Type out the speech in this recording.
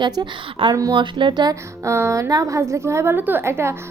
গেছে। আর মশলাটা না ভাজলে কী হয় বলো তো, একটা